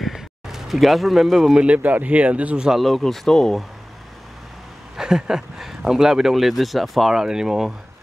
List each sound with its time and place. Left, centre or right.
0.0 s a sound: centre
1.5 s speech: right
1.8 s speech: right
3.0 s speech: centre
4.9 s speech: centre
6.3 s speech: centre